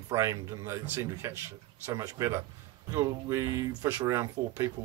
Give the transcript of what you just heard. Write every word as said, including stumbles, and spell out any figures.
Framed, and they seem to catch so much better. We fish around four people.